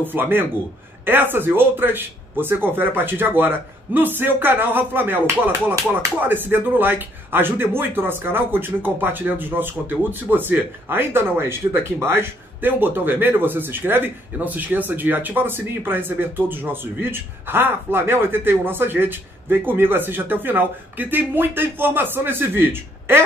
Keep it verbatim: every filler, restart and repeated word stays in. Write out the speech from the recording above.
Flamengo? Essas e outras você confere a partir de agora no seu canal Rafa Melo. Cola, cola, cola, cola esse dedo no like. Ajude muito o nosso canal, continue compartilhando os nossos conteúdos. Se você ainda não é inscrito, aqui embaixo tem um botão vermelho, você se inscreve e não se esqueça de ativar o sininho para receber todos os nossos vídeos. Rafa Melo oitenta e um, nossa gente. Vem comigo, assiste até o final, porque tem muita informação nesse vídeo. É